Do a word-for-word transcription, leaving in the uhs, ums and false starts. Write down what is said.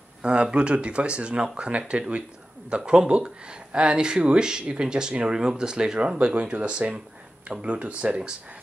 Uh, Bluetooth device is now connected with the Chromebook, and if you wish, you can just you know remove this later on by going to the same uh, Bluetooth settings.